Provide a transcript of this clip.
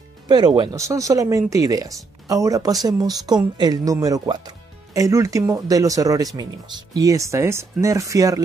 Pero bueno, son solamente ideas. Ahora pasemos con el número 4, el último de los errores mínimos. Y esta es nerfear.